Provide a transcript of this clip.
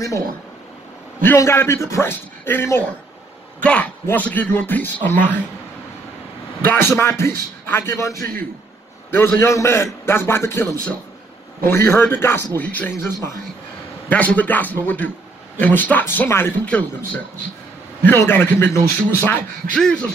Anymore. You don't got to be depressed anymore. God wants to give you a peace of mind. God said, my peace I give unto you. There was a young man that's about to kill himself. But when he heard the gospel, he changed his mind. That's what the gospel would do. It would stop somebody from killing themselves. You don't got to commit no suicide. Jesus